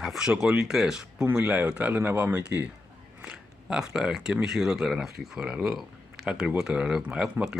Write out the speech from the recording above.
Αφισοκολλητές, πού μιλάει ο τάδε να πάμε εκεί. Αυτά και μη χειρότερα είναι αυτή η χώρα εδώ. Ακριβότερο ρεύμα έχουμε.